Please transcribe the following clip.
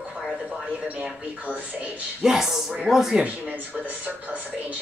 Acquired the body of a man we call a sage. Yes, it was him. Humans with a surplus of ancient.